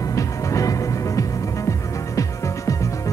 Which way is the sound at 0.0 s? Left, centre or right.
Left.